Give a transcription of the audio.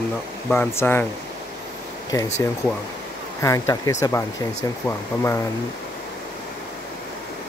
ເນາະ ບ້ານຊ້າງ ແຂວງຊຽງຂວາງ ຫ່າງຈາກເທດສະບານແຂວງຊຽງຂວາງປະມານ